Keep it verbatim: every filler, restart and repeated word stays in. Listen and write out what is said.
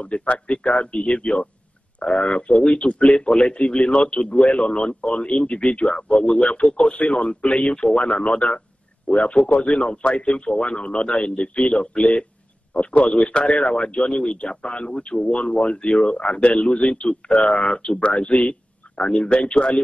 The tactical behavior uh, for we to play collectively, not to dwell on, on, on individual, but we were focusing on playing for one another. We are focusing on fighting for one another in the field of play. Of course, we started our journey with Japan, which we won one zero, and then losing to, uh, to Brazil, and eventually